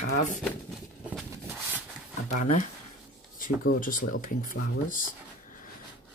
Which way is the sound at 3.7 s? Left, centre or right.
Left.